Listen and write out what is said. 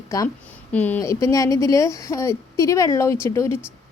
ഇപ്പം ഞാനിതിൽ ഇത്തിരി വെള്ളം ഒഴിച്ചിട്ട് ഒരു